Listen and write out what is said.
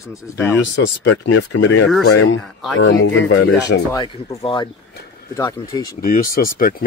Do you suspect me of committing a crime or a moving violation? So I can provide the documentation. Do you suspect me?